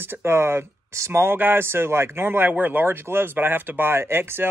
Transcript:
Small guys, so like normally I wear large gloves, but I have to buy XL.